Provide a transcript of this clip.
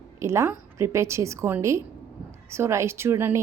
ఇలా ప్రిపేర్ చేసుకోండి. So rice చూడండి.